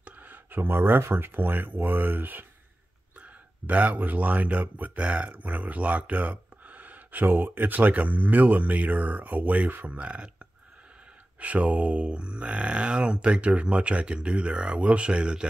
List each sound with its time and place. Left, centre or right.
0.0 s speech: right